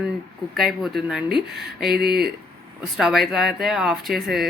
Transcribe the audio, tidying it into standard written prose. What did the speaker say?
Cook అయిపోతుందండి. ఇది stove అయితే ఆఫ్ చేసే.